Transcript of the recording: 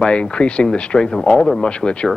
By increasing the strength of all their musculature.